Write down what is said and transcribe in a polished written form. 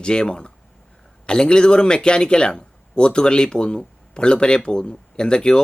വിജയമാണ്. അല്ലെങ്കിൽ ഇത് വെറും മെക്കാനിക്കലാണ്. ഓത്തുപള്ളി പോകുന്നു, പള്ളിപ്പരയെ പോകുന്നു, എന്തൊക്കെയോ.